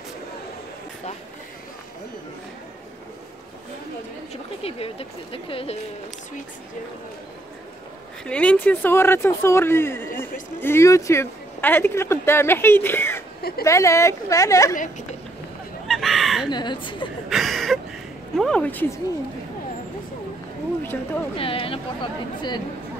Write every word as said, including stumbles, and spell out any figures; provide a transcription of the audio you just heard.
صح، واش باقي كيبيعوا داك داك ال sweets ديال؟ خليني انتي نصور، تنصور ال- اليوتيوب. هذيك اللي قدامي، حيدي بالك بالك. بنات. واو، هادشي زوين، اوه j'adore. أنا portable.